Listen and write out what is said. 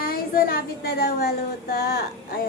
Guys, malapit na daw maluto. Ayan.